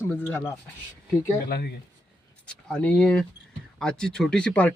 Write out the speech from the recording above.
म्हणजे झाला, ठीक आहे. आणि आजची छोटीशी पार्टी.